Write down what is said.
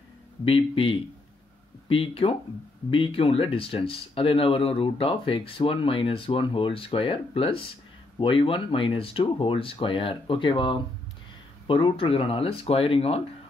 BP, பிக்கும் பிக்கும் உள்ள டிஸ்டன்ஸ். அது என்ன வரும்? Root of x1 minus 1 whole square plus y1 minus 2 whole square. ஓகேவா? இப்போ ரூட் இருக்கிறனால ஸ்கொயரிங் ஆன்.